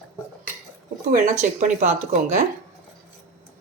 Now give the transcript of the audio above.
உப்பு வேணால் செக் பண்ணி பார்த்துக்கோங்க.